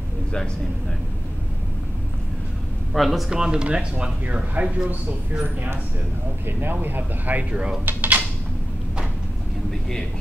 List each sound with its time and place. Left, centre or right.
2.9 s speech: centre
3.3 s speech: centre
6.4 s speech: right
9.7 s vehicle: centre